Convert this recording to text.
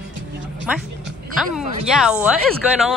Yeah, what is going on?